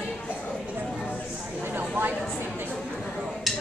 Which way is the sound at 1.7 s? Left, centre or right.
Right.